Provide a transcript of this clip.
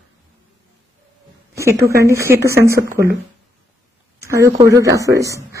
সেইটো কাৰণে সেইটো চেন্সত ক'লো। আৰু কৰিঅ'গ্ৰাফাৰ্ছ।